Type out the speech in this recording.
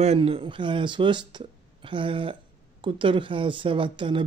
23 ቁጥር 27።